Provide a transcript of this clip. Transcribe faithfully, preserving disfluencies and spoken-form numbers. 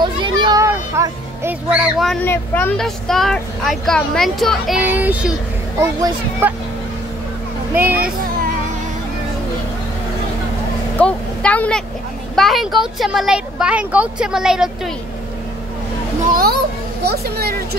In your heart is what I wanted from the start. I got mental issues, always but miss. Go down it. Bajen Goat Simulator. Bajen Goat Simulator three. No, Goat Simulator two.